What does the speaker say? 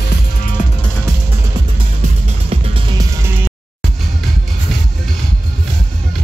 (no speech)